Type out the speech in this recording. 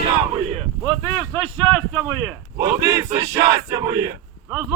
Моє! Бо ти все щастя моє! Бо ти все щастя моє!